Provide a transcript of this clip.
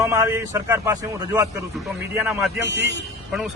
આવે એવી સરકાર પાસે હું રજૂઆત કરું છું. તો મીડિયાના માધ્યમથી પણ હું.